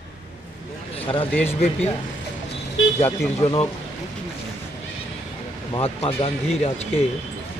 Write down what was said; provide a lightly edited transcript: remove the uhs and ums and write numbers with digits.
সারা দেশব্যাপী জাতির জনক মহাত্মা গান্ধীর আজকে।